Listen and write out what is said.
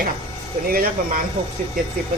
ครับ ตัวนี้ก็จะประมาณ 60-70%